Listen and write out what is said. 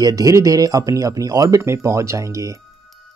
ये धीरे धीरे अपनी अपनी ऑर्बिट में पहुंच जाएंगे।